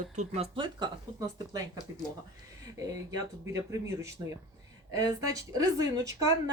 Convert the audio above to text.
Тут у нас плитка, а тут у нас тепленька підлога. Я тут біля примірочної. Значить, резиночка.